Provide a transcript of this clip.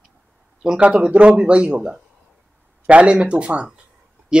उनका तो विद्रोह भी वही होगा, प्याले में तूफान। ये।